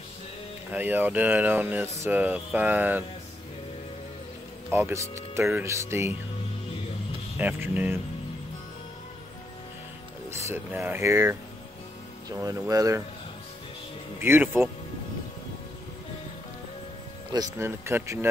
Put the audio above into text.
How y'all doing on this fine August Thursday afternoon? I was sitting out here enjoying the weather. It's beautiful. Listening to country.